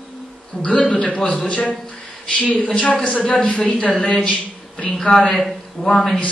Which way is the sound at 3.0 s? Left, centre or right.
Left.